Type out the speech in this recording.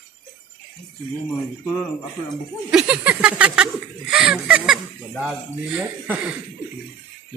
Sige, mga gusto lang ako ang bukod. Madag nila.